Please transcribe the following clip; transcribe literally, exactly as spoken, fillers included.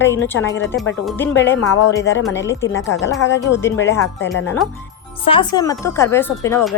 ಇನ್ನೂ ಚೆನ್ನಾಗಿರುತ್ತೆ. ಬಟ್ ಉದ್ದಿನಬೇಳೆ ಮಾವ ಅವರಿದ್ದಾರೆ ಮನೆಯಲ್ಲಿ, ತಿನ್ನೋಕ್ಕಾಗಲ್ಲ, ಹಾಗಾಗಿ ಉದ್ದಿನಬೇಳೆ ಹಾಕ್ತಾ ಇಲ್ಲ ನಾನು. ಸಾಸಿವೆ ಮತ್ತು ಕರಿಬೇವು ಸೊಪ್ಪಿನ ಒಗ್ಗರಣೆ.